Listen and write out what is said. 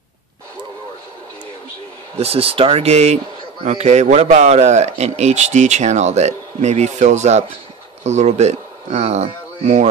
This is Stargate. Okay, what about an HD channel that maybe fills up a little bit more?